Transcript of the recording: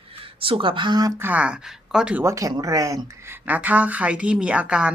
สุขภาพค่ะ ก็ถือว่าแข็งแรงนะถ้าใครที่มีอาการ